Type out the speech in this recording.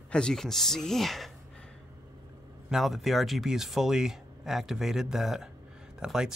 As you can see, now that the RGB is fully activated, that light's